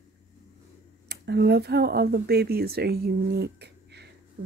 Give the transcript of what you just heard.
I love how all the babies are unique.